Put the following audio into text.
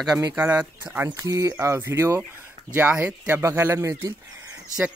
आगामी काळात आणखी व्हिडिओ जे आहेत त्या बघायला मिळतील.